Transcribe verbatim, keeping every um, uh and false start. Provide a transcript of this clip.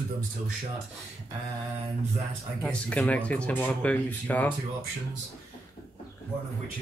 Them still shut, and that, I guess, That's connected to my booster. Two options. One of which